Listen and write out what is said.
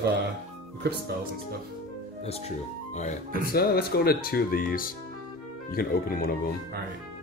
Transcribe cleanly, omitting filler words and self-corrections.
Equip spells and stuff. That's true. All right, let's go to two of these. You can open one of them. All right.